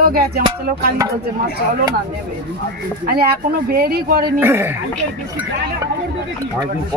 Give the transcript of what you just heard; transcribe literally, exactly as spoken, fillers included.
গেছে, আমার ছেলেও কালি বলছে মা চলো না নেবে, আমি এখনো বেরই করেনি।